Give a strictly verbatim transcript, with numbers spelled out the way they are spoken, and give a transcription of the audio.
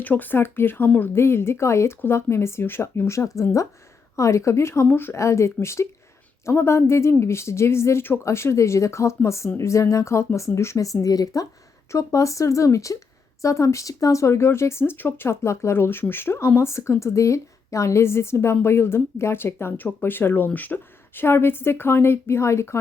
Çok sert bir hamur değildi. Gayet kulak memesi yumuşaklığında harika bir hamur elde etmiştik. Ama ben dediğim gibi işte cevizleri çok aşırı derecede kalkmasın, üzerinden kalkmasın, düşmesin diyerekten çok bastırdığım için zaten piştikten sonra göreceksiniz çok çatlaklar oluşmuştu. Ama sıkıntı değil. Yani lezzetini ben bayıldım. Gerçekten çok başarılı olmuştu. Şerbeti de kaynayıp bir hayli